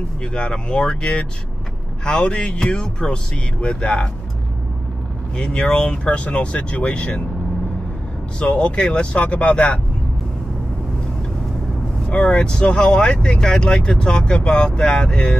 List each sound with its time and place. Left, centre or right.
0.2 s speech: centre
5.3 s speech: centre
8.4 s speech: left
12.1 s speech: left